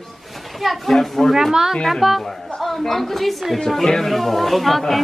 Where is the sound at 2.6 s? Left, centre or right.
Centre.